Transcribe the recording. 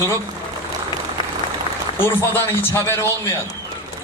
Durup Urfa'dan hiç haberi olmayan,